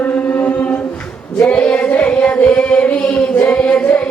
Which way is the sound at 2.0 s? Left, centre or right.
Left.